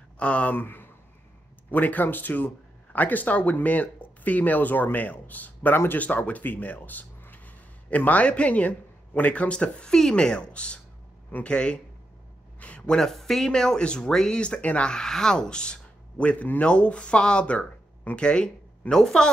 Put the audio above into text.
When it comes to, I can start with men, females or males, but I'm gonna just start with females. In my opinion, when it comes to females, okay, when a female is raised in a house with no father, okay, no